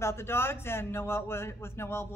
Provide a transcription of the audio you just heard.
About the dogs and Noel with Noel.